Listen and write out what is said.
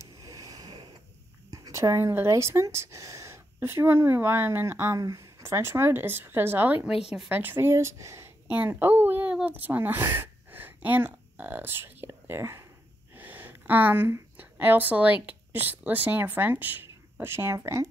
Turning the basement. If you're wondering why I'm in French mode, it's because I like making French videos. And oh yeah, I love this one. And let's get up there. I also like just listening in French, watching in French.